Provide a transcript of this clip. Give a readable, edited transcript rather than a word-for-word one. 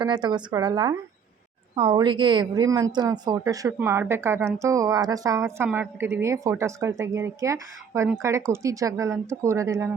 ತೆಗೆಸ್ಕೊಳಲ್ಲ. ಅವಳಿಗೆ every month ನಾನು photoshoot ಮಾಡಬೇಕಾದ್ರಂತೂ ಹರಸಾಹಸ ಮಾಡಿಬಿಟ್ಟಿದ್ದೀವಿ ಫೋಟೋಸ್ಗಳು ತೆಗಿಯೋದಕ್ಕೆ. ಒಂದು ಕಡೆ ಕೂತಿದ್ದ ಜಾಗದಲ್ಲಂತೂ ಕೂರೋದಿಲ್ಲ.